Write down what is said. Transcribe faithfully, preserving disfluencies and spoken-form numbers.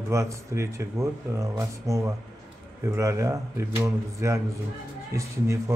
Двадцать третий год, восьмого февраля, ребенок с диагнозом истинный.